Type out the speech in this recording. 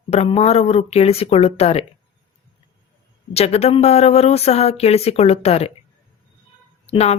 ಬ್ರಹ್ಮಾರವರು ಕೇಳಿಸಿಕೊಳ್ಳುತ್ತಾರೆ. ಜಗದಂಬಾರವರೂ ಸಹ ಕೇಳಿಸಿಕೊಳ್ಳುತ್ತಾರೆ.